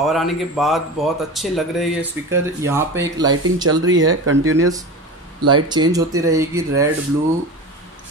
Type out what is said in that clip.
Power आने के बाद बहुत अच्छे लग रहे हैं ये स्पीकर। यहाँ पे एक लाइटिंग चल रही है, continuous light change होती रहेगी, रेड ब्लू।